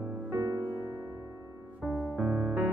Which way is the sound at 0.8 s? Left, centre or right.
Right.